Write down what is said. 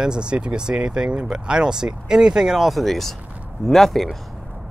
And see if you can see anything, but I don't see anything at all for these. Nothing.